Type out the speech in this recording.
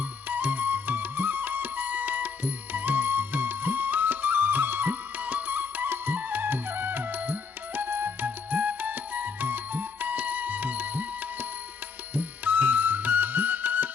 (no speech)